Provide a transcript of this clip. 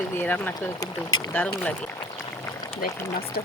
দিয়ে রান্না করে কিন্তু দারুণ লাগে। দেখেন মাছটা।